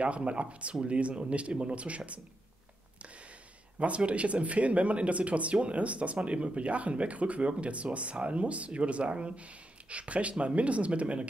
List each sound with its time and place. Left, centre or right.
0.0 s speech: right
3.8 s speech: right